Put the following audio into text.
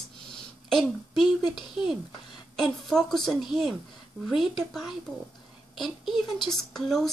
And be with Him and focus on Him. Read the Bible and even just close.